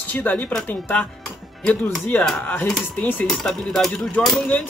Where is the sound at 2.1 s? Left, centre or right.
Left.